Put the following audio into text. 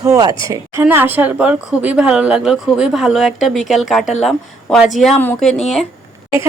আছে। এখানে আসার পর খুবই ভালো লাগলো, খুবই ভালো একটা বিকাল কাটালাম ওয়াজিয়া আম্মুকে নিয়ে।